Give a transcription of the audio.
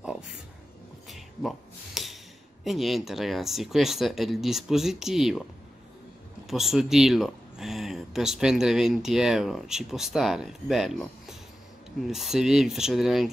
Off. Ok, boh. E niente ragazzi, questo è il dispositivo. Posso dirlo, per spendere 20 euro ci può stare, bello. Se vi faccio vedere anche.